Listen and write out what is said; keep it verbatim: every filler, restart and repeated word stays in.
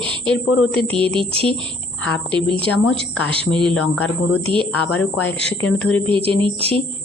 এরপর ওতে দিয়ে দিচ্ছি হাফ টেবিল চামচ কাশ্মীরি লঙ্কার গুঁড়ো দিয়ে আবারও কয়েক সেকেন্ড ধরে ভেজে নিচ্ছি।